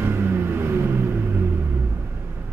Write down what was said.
(no speech)